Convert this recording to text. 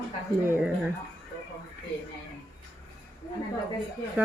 นี่นะคะ